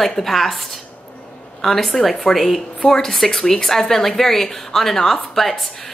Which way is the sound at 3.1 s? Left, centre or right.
Centre.